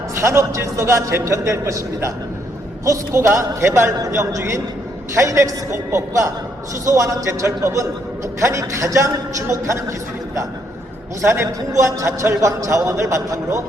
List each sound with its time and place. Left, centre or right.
0.1 s a man's voice: right
11.2 s a man's voice: right